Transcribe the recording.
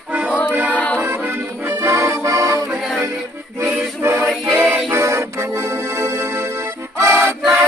Одна одну умовляє, між моєю будь. Одна.